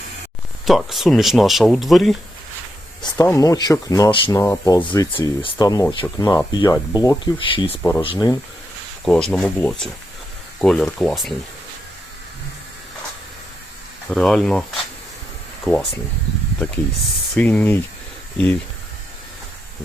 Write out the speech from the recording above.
Так, суміш наша у дворі. Станочок наш на позиції. Станочок на 5 блоків, 6 порожнин в кожному блоці. Колір класний. Реально класний. Такий синій і.